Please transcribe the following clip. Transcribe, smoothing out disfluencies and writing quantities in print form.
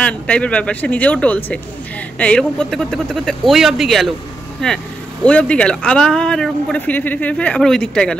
টাইপের ব্যাপার, সে নিজেও টলছে। হ্যাঁ, এরকম করতে করতে করতে করতে ওই অবধি গেল। হ্যাঁ, ওই অবধি গেল, আবার এরকম করে ফিরে ফিরে ফিরে ফিরে আবার ওই দিকটায় গেল।